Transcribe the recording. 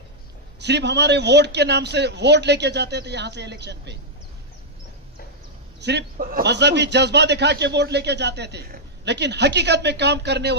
सिर्फ हमारे वोट के नाम से वोट लेके जाते थे यहाँ से इलेक्शन पे, सिर्फ मजहबी जज्बा दिखा के वोट लेके जाते थे, लेकिन हकीकत में काम करने।